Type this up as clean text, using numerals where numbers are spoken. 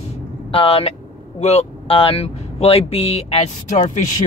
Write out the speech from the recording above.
Will I be at Starfish